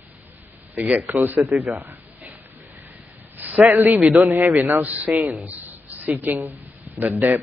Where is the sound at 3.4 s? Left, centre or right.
Right.